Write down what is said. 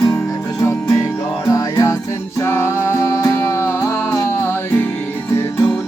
এত যত্নে গড়াইয়াছেন সাই। যে।